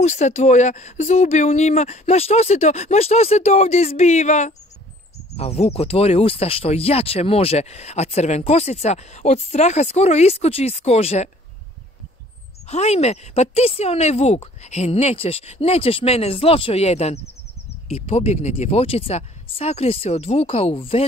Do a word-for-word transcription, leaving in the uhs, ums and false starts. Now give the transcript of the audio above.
Usta tvoja, zubi u njima, ma što se to, ma što se to ovdje zbiva? A vuk otvori usta što jače može, a Crvenkosica od straha skoro iskoči iz kože. Ajme, pa ti si onaj vuk. E, nećeš, nećeš mene, zločo jedan. I pobjegne djevojčica, sakrije se od vuka u